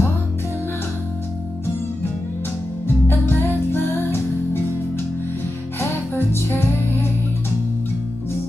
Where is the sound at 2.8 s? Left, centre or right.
Left.